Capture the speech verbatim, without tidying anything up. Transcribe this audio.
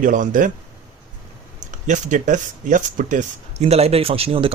வீடியோவில் வந்து F gets, F puts இந்த லைப்ரரி ஃபங்க்ஷனையும் வந்து.